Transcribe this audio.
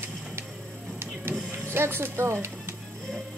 Sexo to.